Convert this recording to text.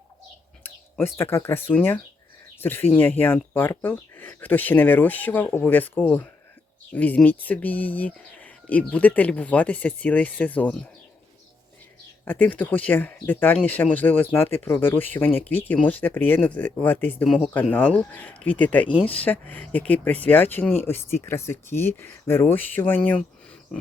Ось така красуня Сурфінія Гіант Парпл. Хто ще не вирощував, обов'язково візьміть собі її і будете любуватися цілий сезон. А тим, хто хоче детальніше, можливо, знати про вирощування квітів, можете приєднуватись до мого каналу "Квіти та інше", який присвячений ось цій красоті, вирощуванню.